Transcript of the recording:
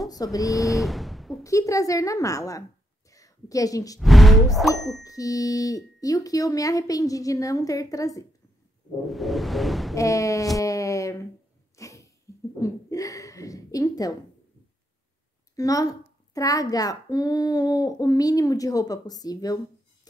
Sobre o que trazer na mala. O que a gente trouxe, o que eu me arrependi de não ter trazido. Então, traga o mínimo de roupa possível.